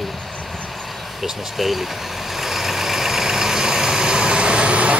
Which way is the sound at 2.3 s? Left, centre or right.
Centre.